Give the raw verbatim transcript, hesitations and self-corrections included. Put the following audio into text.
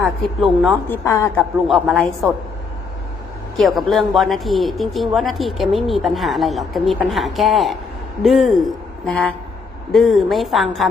คลิปลุงเนาะที่ป้ากับลุงออกมาไลฟ์สด เกี่ยวกับเรื่องบอสนาที จริงๆบอสนาทีแกไม่มีปัญหาอะไรหรอกแกมีปัญหาแค่ดื้อนะคะ ดื้อไม่ฟังคำ